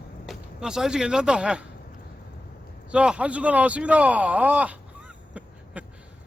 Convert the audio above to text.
나 사이즈 괜찮다. 예. 자, 한 수 더 나왔습니다. 아.